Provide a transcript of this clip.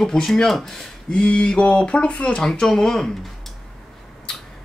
보시면 이거 폴룩스 장점은